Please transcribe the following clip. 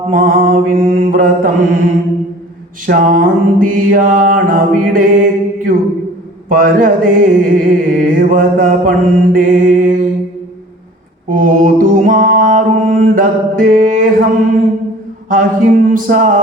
ആത്മാവിൻ വ്രതം ശാന്തിയാണവിടേക്കു പരദേവത പണ്ടേ. ഓതുമാറുണ്ടദ്ദേഹം അഹിംസാ.